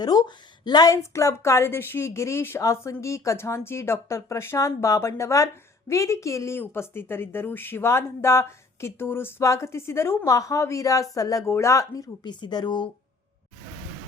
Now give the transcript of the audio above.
Lions club ಕಾರ್ಯದರ್ಶಿ ಗಿರೀಶ್ ಆಸಂಗಿ, ಖಜಾಂಚಿ doctor Prashant ಬಾಬಣ್ಣವರ್ ವೇದಿಕೆಯಲ್ಲಿ ಉಪಸ್ಥಿತರಿದ್ದರು. ಶಿವಾನಂದ ಕಿತ್ತೂರು ಸ್ವಾಗತಿಸಿದರು. ಮಹಾವೀರ ಸಲ್ಲಗೋಳ ನಿರೂಪಿಸಿದರು.